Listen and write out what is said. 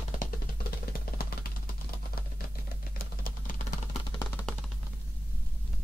(no speech)